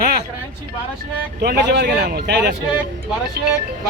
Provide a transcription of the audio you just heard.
1180, 1200. तोंडाची बाहेर गेला मग, काय जास्त? 1200, 1200.